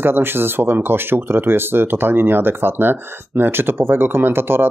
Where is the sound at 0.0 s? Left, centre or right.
Right.